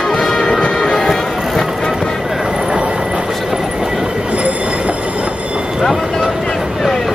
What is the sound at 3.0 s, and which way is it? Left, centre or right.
Train, right.